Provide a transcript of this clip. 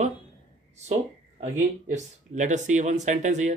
So again, let us see one sentence here.